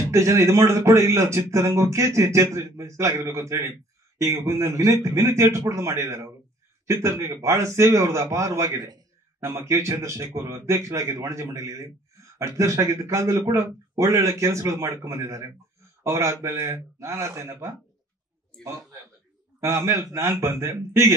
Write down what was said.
ಎಷ್ಟು ಜನ ಇದು ಮಾಡೋದು ಕೂಡ ಇಲ್ಲ, ಚಿತ್ರರಂಗಕ್ಕೆ ಚಿತ್ರ ಮೀಸಲಾಗಿರ್ಬೇಕು ಅಂತ ಹೇಳಿ ಈಗ ಮಿನಿ ಥಿಯೇಟರ್ ಕೂಡ ಮಾಡಿದ್ದಾರೆ ಅವರು. ಚಿತ್ರರಂಗಕ್ಕೆ ಬಹಳ ಸೇವೆ ಅವ್ರದ್ದು ಅಪಾರವಾಗಿದೆ. ನಮ್ಮ ಕೆ ಚಂದ್ರಶೇಖರ್ ಅಧ್ಯಕ್ಷರಾಗಿದ್ದು ವಾಣಿಜ್ಯ ಮಂಡಳಿಯಲ್ಲಿ ಅಧ್ಯಕ್ಷರಾಗಿದ್ದ ಕಾಲದಲ್ಲೂ ಕೂಡ ಒಳ್ಳೊಳ್ಳೆ ಕೆಲಸಗಳು ಮಾಡ್ಕೊಂಡ್ ಬಂದಿದ್ದಾರೆ. ಅವರಾದ್ಮೇಲೆ ನಾನಾದೇನಪ್ಪ, ಆಮೇಲೆ ನಾನ್ ಬಂದೆ. ಹೀಗೆ.